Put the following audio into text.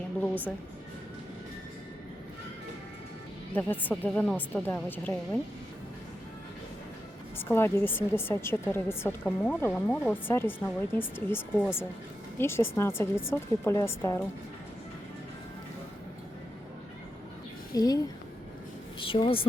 Блузи. 999 гривень. В складі 84% модала. Модал – це різновидність віскози. І 16% поліестеру. І що з